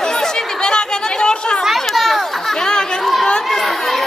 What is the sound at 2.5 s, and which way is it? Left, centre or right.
Chatter, left.